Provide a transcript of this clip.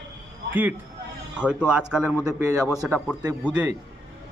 Kit হয়তো আজকালের মধ্যে পেয়ে যাব, সেটা প্রত্যেক বুথেই।